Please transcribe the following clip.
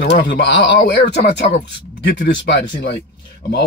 Around, because every time I get to this spot, it seems like I'm